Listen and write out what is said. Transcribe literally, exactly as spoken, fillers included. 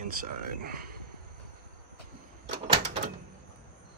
Inside.